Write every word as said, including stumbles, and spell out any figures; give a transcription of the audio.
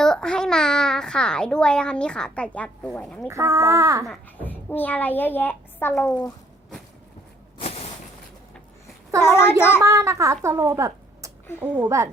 อะให้มาขายด้วยนะคะ มีขาไก่ยักษ์ด้วยนะ มีของปลอมมามีอะไรเยอะแยะสโล สโลเยอะมากนะคะ สโลแบบ โอ้โหแบบ